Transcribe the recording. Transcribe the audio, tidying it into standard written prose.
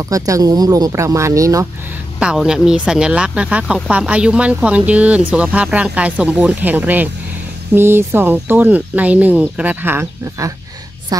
ก็จะงุ้มลงประมาณนี้เนาะเต่าเนี่ยมีสัญลักษณ์นะคะ ของความอายุมั่นขวัญยืน สุขภาพร่างกายสมบูรณ์แข็งแรง มี2ต้นใน1กระถางนะคะ